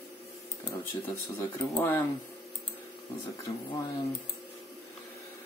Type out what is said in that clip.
Короче, это все закрываем. Закрываем.